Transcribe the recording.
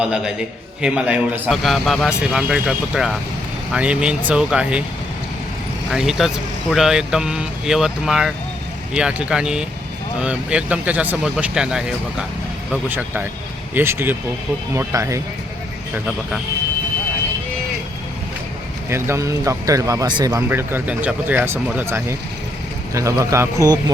लागायले हे मला एवढं सांग. बघा, बाबासाहेब आंबेडकर पुतळा आणि मेन चौक आहे आणि इथंच पुढं एकदम यवतमाळ या ठिकाणी एकदम त्याच्यासमोर बसस्टँड आहे. बघा, बघू शकताय, ST depot खूप मोठा आहे. तर बघा, एकदम डॉक्टर बाबासाहेब आंबेडकर त्यांच्या पुतळ्यासमोरच आहे. तर बघा, खूप.